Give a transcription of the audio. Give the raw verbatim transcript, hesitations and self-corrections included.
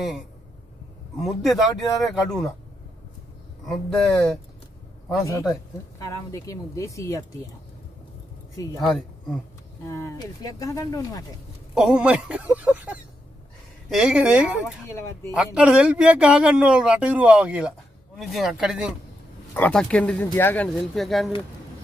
මුද්දේ තව ඩිනාරයක් අඩු වුණා. මුද්ද පනස් අටයි. කරාමු දෙකේ මුද්දේ සීයක් තියෙනවා. සීයක්. හරි. හ්ම්. සෙල්ෆියක් ගහගන්න ඕන මට. ඔව් මයි. ඒක නේ. අක්කට සෙල්ෆියක් ගහගන්න ඕන රට ඉරුවාව කියලා. උන් ඉතින් අක්කට ඉතින් මතක් වෙන්න ඉතින් තියාගන්න සෙල්ෆියක් ගන්න.